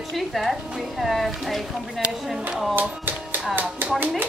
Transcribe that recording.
Achieve that, we have a combination of potting mix.